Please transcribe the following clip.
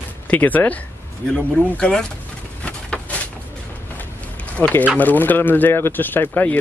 ठीक है सर। ये लो maroon colour. Okay, maroon colour मिल जाएगा कुछ इस टाइप का। ये।